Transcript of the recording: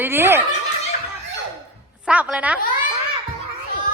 ดีๆทราบอะไรนะ